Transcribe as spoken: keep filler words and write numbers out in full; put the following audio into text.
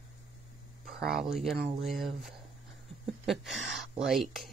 Probably gonna live like